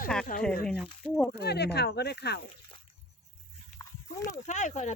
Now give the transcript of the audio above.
คักแท้พี่น้อง คั่ว ได้เข้าก็ได้เข้า ของน้องชายข่อยน่ะ